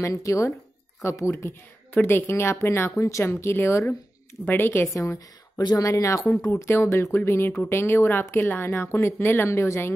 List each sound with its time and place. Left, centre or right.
0.0 s speech: left
1.0 s a woman's voice: left
2.9 s a woman's voice: left
4.9 s a woman's voice: left
6.4 s a woman's voice: left
9.5 s speech: left